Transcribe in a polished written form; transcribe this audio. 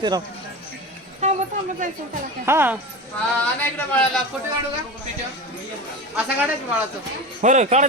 ते राव. थांबा थांबा, जायचं त्याला काय. हा. हा, आणा इकडे बाळाला. फोटो काढू का त्याच्यावर? असा काढा की बाळाचा. हो रे, काढ.